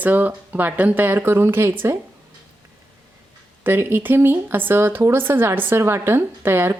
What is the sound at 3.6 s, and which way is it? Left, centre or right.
Speech, right.